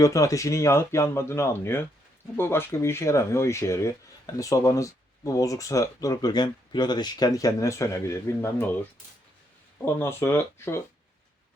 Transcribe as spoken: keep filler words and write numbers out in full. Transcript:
Pilotun ateşinin yanıp yanmadığını anlıyor. Bu başka bir işe yaramıyor. O işe yarıyor. Hani sobanız bu bozuksa durup dururken pilot ateşi kendi kendine sönebilir. Bilmem ne olur. Ondan sonra şu.